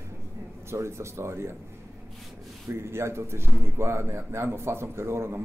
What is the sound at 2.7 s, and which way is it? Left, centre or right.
Speech, right.